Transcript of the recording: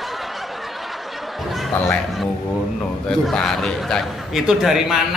Telekmu ngono, tarik. Itu dari mana?